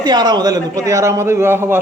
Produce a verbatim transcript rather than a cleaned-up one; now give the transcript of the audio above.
ആറാമതല്ലേ? മുപ്പത്തി ആറാമത് വിവാഹ.